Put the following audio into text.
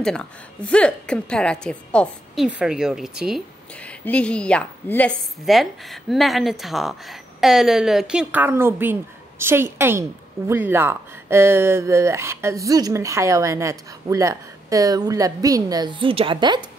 عندنا the comparative of inferiority اللي هي less than، معناتها كي نقارنوا بين شيئين ولا زوج من الحيوانات ولا بين زوج عباد.